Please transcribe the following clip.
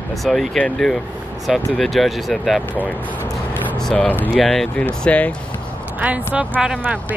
That's all you can do. It's up to the judges at that point. So, you got anything to say? I'm so proud of my